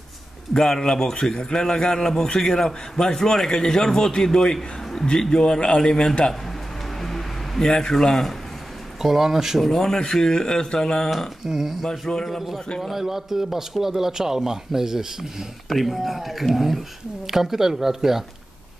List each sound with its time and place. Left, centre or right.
0.5 s a man's voice: centre
4.6 s a sound: centre
5.0 s a man's voice: centre
6.2 s music: centre
9.0 s a man's voice: centre
9.6 s a man's voice: centre
11.4 s a man's voice: centre
11.8 s speech: centre
12.8 s a man's voice: centre